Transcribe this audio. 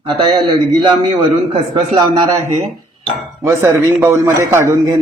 आता या लडगीला मी वरून खसखस लावणार आहे व सर्विंग बाउलमध्ये काढून घेणार.